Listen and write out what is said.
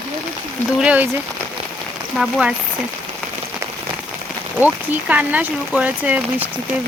দূরে ওই যে বাবু আসছে, ও কি কান্না শুরু করেছে বৃষ্টিতে।